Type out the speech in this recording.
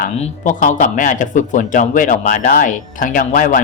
ง พวกเขากลับไม่อาจจะฝึกฝนจอมเวทออกมาได้ ทั้งยังไหว้วาน